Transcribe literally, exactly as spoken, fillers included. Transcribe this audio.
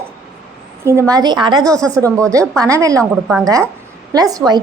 இந்த மாதிரி அடை தோசை சுடும்போது பனை வெல்லம் கொடுப்பாங்க, ப்ளஸ் ஒயிட்.